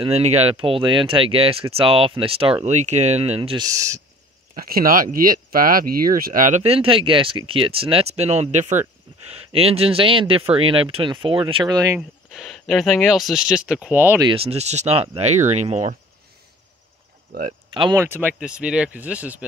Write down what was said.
And then you got to pull the intake gaskets off and they start leaking, and just, I cannot get 5 years out of intake gasket kits. And that's been on different engines and different, you know, between the Ford and Chevrolet and everything else. It's just the quality is just not there anymore. But I wanted to make this video because this has been